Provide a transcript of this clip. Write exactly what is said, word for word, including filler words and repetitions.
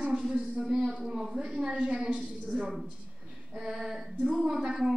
Możliwość odstąpienia od umowy i należy jak najszybciej to zrobić. Drugą taką